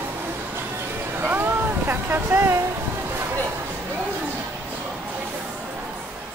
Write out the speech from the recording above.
Oh, Cat Cafe.